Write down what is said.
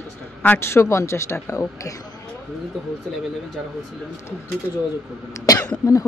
850 টাকা। ওকে, কিন্তু wholesale available, যারা হোলসেল নেবেন খুব দ্রুত যোগাযোগ করবেন। মানে।